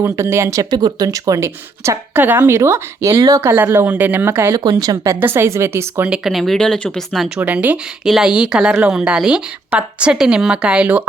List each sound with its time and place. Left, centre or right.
0.0 s speech: right
0.7 s speech: right
2.1 s speech: right
2.5 s a woman's voice: right
3.1 s speech: right
3.4 s a woman's voice: right
4.5 s a woman's voice: right
5.2 s a woman's voice: right
6.1 s speech: centre
7.3 s speech: right
8.0 s speech: centre